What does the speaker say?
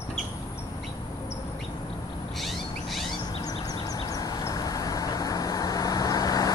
(no speech)